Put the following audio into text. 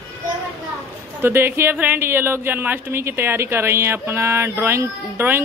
तो देखिए फ्रेंड, ये लोग जन्माष्टमी की तैयारी कर रही हैं, अपना ड्राइंग।